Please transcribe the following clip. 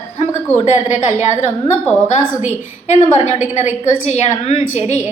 നമുക്ക് കൂട്ടുകാരത്തിന്റെ കല്യാണത്തിനൊന്നും പോകാം സുധി എന്നും പറഞ്ഞുകൊണ്ട് ഇങ്ങനെ റിക്വസ്റ്റ് ചെയ്യണം. ശരി.